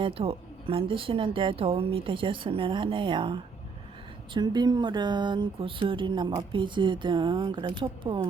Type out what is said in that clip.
만드시는 데 도움이 되셨으면 하네요. 준비물은 구슬이나 뭐 비즈 등 그런 소품.